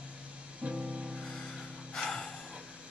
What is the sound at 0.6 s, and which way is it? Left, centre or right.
Music, right.